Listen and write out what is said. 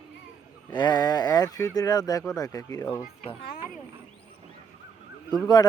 এর সুতিটাও দেখো না কি অবস্থা। তুমি কয়টা?